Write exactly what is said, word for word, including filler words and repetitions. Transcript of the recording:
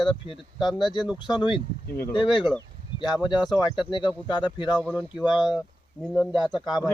आता फिरताना जे नुकसान होईल ते वेगळं. ते वेगळं. यामध्ये असं वाटत नाही का कुठं आता फिरावं म्हणून किंवा निंदन द्यायचं काम आहे.